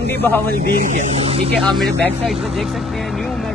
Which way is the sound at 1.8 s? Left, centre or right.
Centre.